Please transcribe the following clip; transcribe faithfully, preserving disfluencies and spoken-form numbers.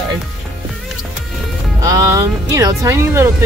Sorry. Um, you know, tiny little things.